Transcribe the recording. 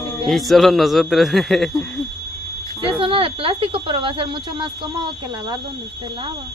Y solo nosotros. Sí, es una de plástico, pero va a ser mucho más cómodo que lavar donde esté el agua.